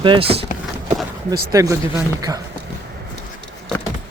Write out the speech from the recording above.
Bez tego dywanika.